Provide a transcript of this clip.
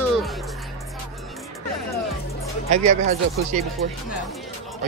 Have you ever had your pussy ate before? No.